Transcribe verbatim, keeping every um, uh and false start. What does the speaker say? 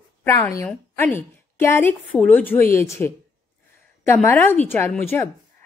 પ્રાણીઓ અને ક્યારેક ફૂલો જોઈએ છે. તમારા વિચાર મુજબ.